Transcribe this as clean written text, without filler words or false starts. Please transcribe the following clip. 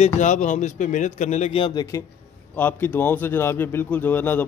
जनाब हम इस पर मेहनत करने लगे हैं। आप देखें, आपकी दुआओं से जनाब ये बिल्कुल जो है ना।